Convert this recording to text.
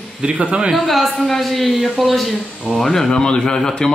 Drica também. Não gosto de apologia. Olha, já tem uma.